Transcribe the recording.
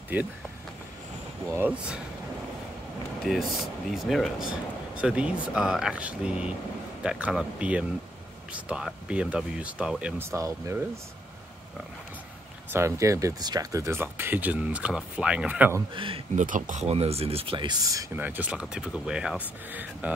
Did was these mirrors. So these are actually that kind of BMW style, M style mirrors. Sorry, I'm getting a bit distracted. There's like pigeons kind of flying around in the top corners in this place, you know, just like a typical warehouse.